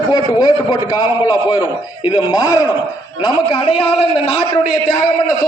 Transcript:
போட்டு ஓட்டு போட்டு காலம் போல போயிரும். இது மாறணும். நமக்கு அடையாளம் இந்த நாட்டுடைய தியாகம் பண்ண.